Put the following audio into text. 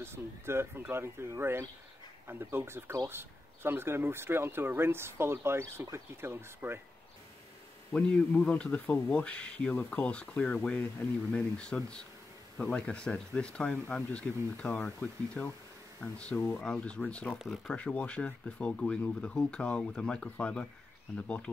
There's some dirt from driving through the rain and the bugs, of course. So I'm just going to move straight onto a rinse followed by some quick detailing spray. When you move on to the full wash, you'll of course clear away any remaining suds, but like I said, this time I'm just giving the car a quick detail, and so I'll just rinse it off with a pressure washer before going over the whole car with a microfiber and a bottle.